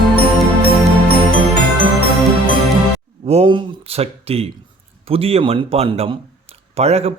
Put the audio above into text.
ஓம் சக்தி. புதிய மண்பாண்டம், பழக.